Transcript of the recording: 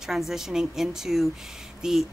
Transitioning into the